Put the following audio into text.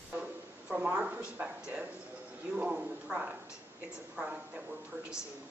From our perspective, you own the product. It's a product that we're purchasing.